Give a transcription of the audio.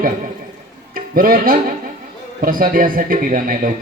का? बरोबर ना? प्रसाद यासाठी दिला नाही लवकर.